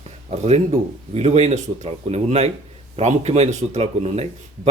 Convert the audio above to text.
రెండు విలువైన సూత్రాలు కొన్ని ఉన్నాయి, ప్రాముఖ్యమైన సూత్రాలు కొన్ని ఉన్నాయి.